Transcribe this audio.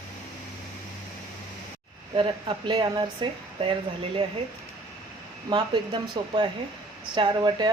तर आपले अनारसे तयार झालेले आहेत. माप एकदम सोपं आहे. 4 वाट्या.